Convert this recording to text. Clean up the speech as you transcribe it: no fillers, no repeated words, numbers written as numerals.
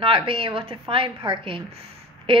Not being able to find parking. It